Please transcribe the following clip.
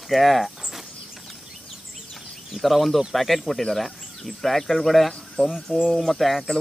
ಈ ಥರ ಒಂದು ಪ್ಯಾಕೆಟ್ ಕೊಟ್ಟಿದ್ದಾರೆ. ಈ ಪ್ಯಾಕ್ ಒಳಗಡೆ ಪಂಪು ಮತ್ತು.